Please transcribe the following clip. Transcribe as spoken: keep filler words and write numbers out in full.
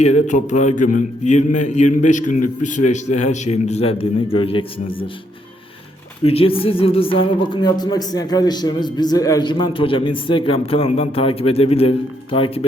Yere toprağa gömün. yirmi yirmi beş günlük bir süreçte her şeyin düzeldiğini göreceksinizdir. Ücretsiz yıldızname bakımı yaptırmak isteyen kardeşlerimiz bizi Ercüment Hocam Instagram kanalından takip edebilir. Takip